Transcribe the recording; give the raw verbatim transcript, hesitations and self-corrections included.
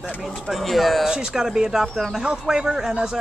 That means, but you know, Yeah. she's got to be adopted on a health waiver, and as I